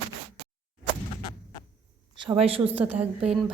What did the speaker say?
সবাই সুস্থ থাকবেন।